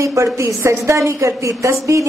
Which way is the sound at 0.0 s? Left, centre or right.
Right.